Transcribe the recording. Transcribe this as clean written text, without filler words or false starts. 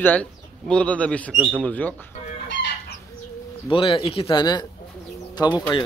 Güzel. Burada da bir sıkıntımız yok. Buraya iki tane tavuk ayırdık.